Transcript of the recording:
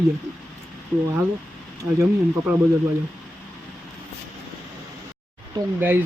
જાય. તો હાલો, આ જમી અને કપડાં બદલવા જાવ. તો ગાઈઝ.